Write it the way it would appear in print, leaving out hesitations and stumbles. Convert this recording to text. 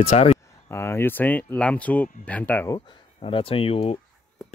4। यो चाहिँ लाम्चो भ्यान्टा हो र चाहिँ यो।